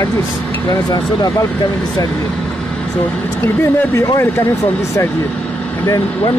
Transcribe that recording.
Like this, you understand? So the valve coming this side here. So it could be maybe oil coming from this side here. And then when